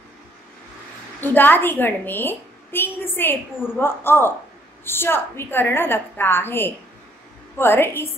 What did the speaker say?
तुदादिगण में तिंग से पूर्व अ श विकरण लगता है, पर इस